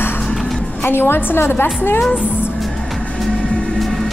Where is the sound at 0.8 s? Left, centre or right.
Left.